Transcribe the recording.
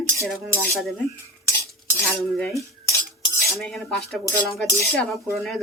সেরকম লঙ্কা দেবেন ঝাল অনুযায়ী। আমি এখানে 5টা গোটা লঙ্কা দিয়েছি, আবার ফোড়নে।